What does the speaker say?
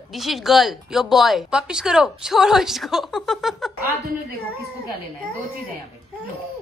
This is girl, your boy. वापिस करो, छोड़ो इसको। आप दोनों देखो किसको क्या लेना है, दो चीजें यहाँ पे। लो।